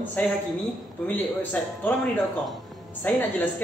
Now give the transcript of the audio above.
Saya Hakimi, pemilik website tolongmandi.com. Saya nak jelaskan.